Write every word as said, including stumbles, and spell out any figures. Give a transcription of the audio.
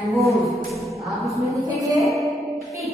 Mangoes. आप उसमें लिखेंगे।